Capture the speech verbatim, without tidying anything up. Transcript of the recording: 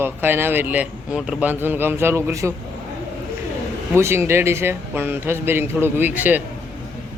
ખાઈને આવે એટલે મોટર બાંધવાનું કામ ચાલુ કરશું. બુશિંગ રેડી છે, પણ થસ બેરિંગ થોડુંક વીક છે.